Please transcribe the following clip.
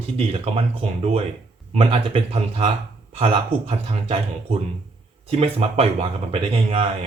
ที่ดีแล้วก็มั่นคงด้วย มันอาจจะเป็นพันธะภาระผูกพันทางใจของคุณ ที่ไม่สามารถปล่อยวางกับมันไปได้ง่ายๆ